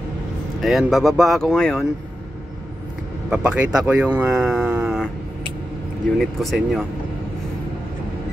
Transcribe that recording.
Ayan, bababa ako ngayon. Papakita ko yung unit ko sa inyo.